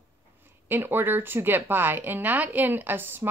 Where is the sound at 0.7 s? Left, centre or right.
Right.